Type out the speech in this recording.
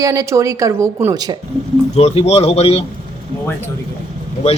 અને ચોરી કરવો ગુનો છે. જોરથી બોલ, શું કર્યું? મોબાઈલ ચોરી કરી. મોબાઈલ.